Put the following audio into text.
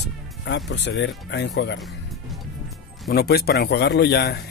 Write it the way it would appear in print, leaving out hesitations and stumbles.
A proceder a enjuagarlo. Bueno, pues para enjuagarlo ya